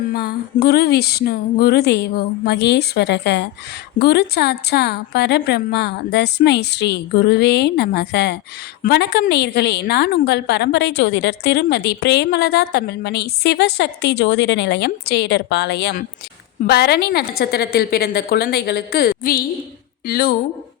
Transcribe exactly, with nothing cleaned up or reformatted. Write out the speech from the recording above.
பிரம்மா குரு விஷ்ணு குரு தேவோ மகேஸ்வரக குரு சாச்சா பரபிரம்மா தஸ்மை ஸ்ரீ குருவே நமக. வணக்கம் நேயர்களே, நான் உங்கள் பரம்பரை ஜோதிடர் திருமதி பிரேமலதா தமிழ்மணி, சிவசக்தி ஜோதிட நிலையம், ஜேடர்பாளையம். பரணி நட்சத்திரத்தில் பிறந்த குழந்தைகளுக்கு வி லு.